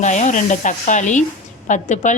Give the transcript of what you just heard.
வெங்காயம், 2 தக்காளி, 10 பல்.